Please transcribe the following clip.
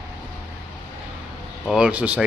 और सोसाइटी।